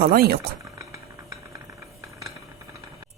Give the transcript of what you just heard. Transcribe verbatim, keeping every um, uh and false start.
Falan yok.